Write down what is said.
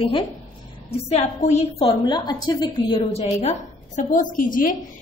हैं, जिससे आपको ये फॉर्मूला अच्छे से क्लियर हो जाएगा। सपोज कीजिए।